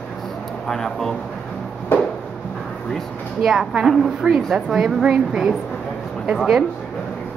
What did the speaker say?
Pineapple freeze? Yeah, pineapple freeze. That's why you have a brain freeze. Is it good?